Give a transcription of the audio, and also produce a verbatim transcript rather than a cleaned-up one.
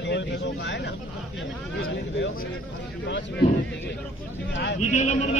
विजय।